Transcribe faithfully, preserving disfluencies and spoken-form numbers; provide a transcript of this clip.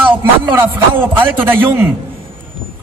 Ob Mann oder Frau, ob alt oder jung.